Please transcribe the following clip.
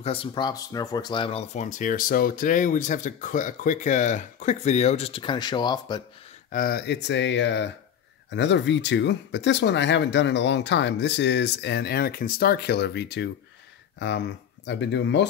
Custom Props, Nerfworks Lab, and all the forums here. So today we just have to a quick video just to kind of show off, but it's a another V2, but this one I haven't done in a long time. This is an Anakin Starkiller V2. I've been doing most